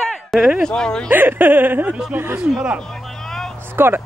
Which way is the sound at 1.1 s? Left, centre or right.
Right.